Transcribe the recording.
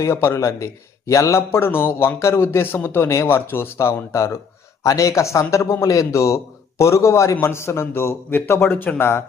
పరులండి. ఎల్లప్పుడూ వంకర ఉద్దేశముతోనే వారు చూస్తూ ఉంటారు. అనేక సందర్భములందు పొరుగువారి మనస్సునందు విత్తబడుచున్న